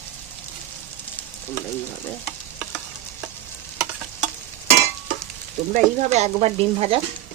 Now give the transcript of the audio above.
তোমরা এইভাবে একবার ডিম ভাজা।